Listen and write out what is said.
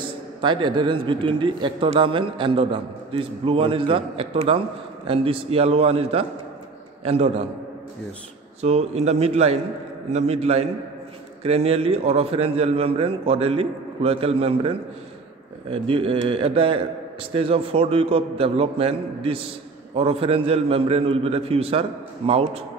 Tight adherence between the ectoderm and endoderm. This blue one is the ectoderm and this yellow one is the endoderm. Yes. So in the midline, cranially oropharyngeal membrane, caudally cloacal membrane. At the stage of 4th week of development, this oropharyngeal membrane will be the future mouth.